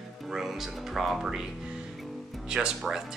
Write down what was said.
Rooms in the property, just breathtaking.